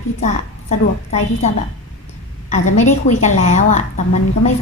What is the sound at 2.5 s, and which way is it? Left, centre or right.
A woman's voice, left.